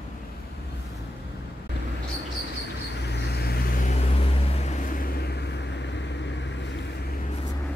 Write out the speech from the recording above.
(no speech)